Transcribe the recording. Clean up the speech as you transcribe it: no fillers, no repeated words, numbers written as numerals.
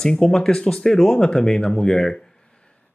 Assim como a testosterona também na mulher.